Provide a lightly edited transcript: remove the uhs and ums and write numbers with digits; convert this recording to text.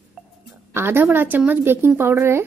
आधा बड़ा चम्मच बेकिंग पाउडर है।